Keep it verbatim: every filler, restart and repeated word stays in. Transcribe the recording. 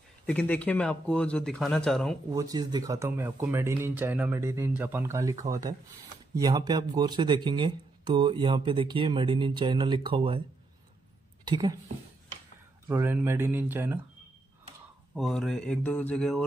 लेकिन देखिए मैं आपको जो दिखाना चाह रहा हूँ वो चीज़ दिखाता हूँ मैं आपको। Made in in China, made in in Japan कहाँ लिखा होता है। यहाँ पे आप गौर से देखेंगे तो यहाँ पे देखिए मेड इन इन चाइना लिखा हुआ है, ठीक है, Roland made in in China. और एक दो जगह और।